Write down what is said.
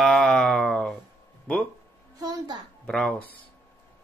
Bu? Honda. Bravo.